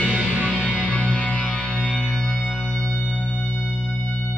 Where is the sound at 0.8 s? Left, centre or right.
Left.